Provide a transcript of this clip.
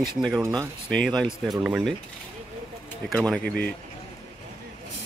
Junction దగ్గర ఉన్న Snehitha hills దగ్గర ఉన్నామండి. ఇక్కడ మనకి ఇది.